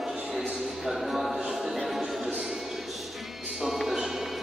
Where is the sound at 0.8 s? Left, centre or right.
Centre.